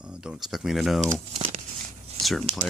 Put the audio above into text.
Don't expect me to know certain players.